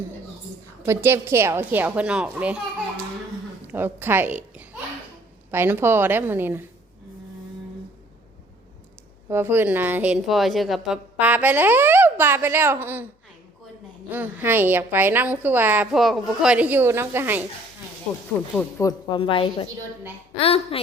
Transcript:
เพิ่นเจ็บแขว แขวเพิ่นออกเด้ เอาไข่ ไปนำพ่อได้มื้อนี้นะ เพราะว่าเพิ่นน่ะเห็นพ่อชื่อกับปาไปแล้ว ปาไปแล้ว ให้คนไหนนี่ ให้อยากไปนำ คือว่าพ่อก็บ่ค่อยได้อยู่นำก็ให้ พูด พูด พูด พูด ความไวเพิ่น ขี่รถไหน เออ ให้